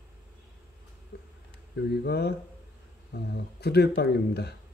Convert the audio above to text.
여기가 구두방입니다.